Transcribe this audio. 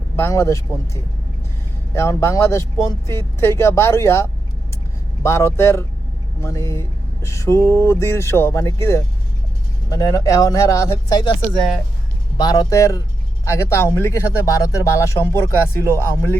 বাংলাদেশপন্থী। এখন বাংলাদেশপন্থী থেকে বারুইয়া ভারতের মানে সুদীর্ঘ মানে কি মানে এখন হেরা চাইতেছে যে ভারতের আগে তো আওয়ামী লীগের সাথে ভারতের বালা সম্পর্ক আছিল, আওয়ামী লীগ।